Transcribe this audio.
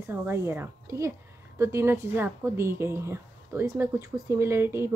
ऐसा होगा ये रहा, ठीक है। तो तीनों चीज़ें आपको दी गई हैं, तो इसमें कुछ कुछ सिमिलरिटी।